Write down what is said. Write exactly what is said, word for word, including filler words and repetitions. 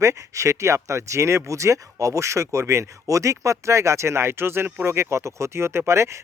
সেটি আপনার জেনে বুঝে অবশ্যই করবেন। অধিক মাত্রায় গাছে নাইট্রোজেন প্রয়োগে কত ক্ষতি হতে পারে।